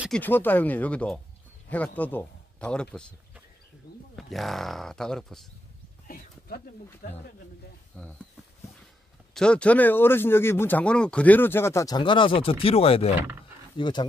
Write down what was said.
춥기 추웠다 형님. 여기도 해가 떠도 다 얼어버렸어. 야, 다 얼어버렸어. 저 전에 어르신 여기 문 잠가놓은 거 그대로 제가 다 잠가놔서 저 뒤로 가야 돼요. 이거.